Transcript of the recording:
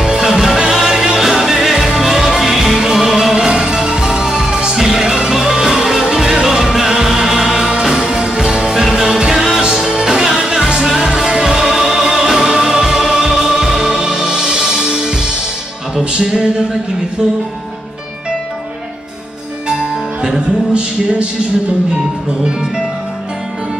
Τα φανάρια με κόκκινο στη λεωφόρο του ερώτα περνάω πια καταστραπώ. Απόψε δεν θα κοιμηθώ, δεν έχω σχέσεις με τον ύπνο.